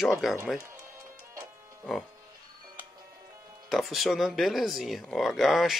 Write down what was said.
Jogar, mas ó, tá funcionando belezinha. Ó, agacha.